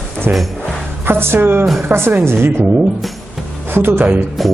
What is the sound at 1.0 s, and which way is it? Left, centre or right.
Speech, right.